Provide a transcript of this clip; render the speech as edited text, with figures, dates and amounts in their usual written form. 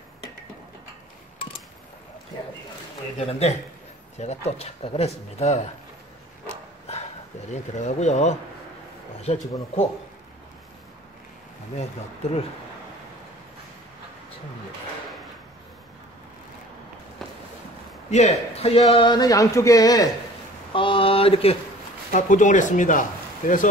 베어링을 넣어야 되는데 제가 또 착각을 했습니다. 베어링 들어가고요. 와셔 집어넣고 그다음에 너트를 채웁니다. 예, 타이어는 양쪽에 이렇게 다 고정을 했습니다. 그래서